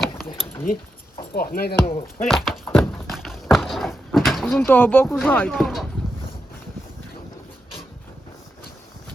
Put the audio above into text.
Ні. О, найде ногу. Ходи. З того боку знаю.